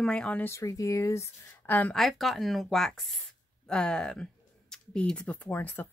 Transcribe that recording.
My honest reviews. I've gotten wax beads before and stuff.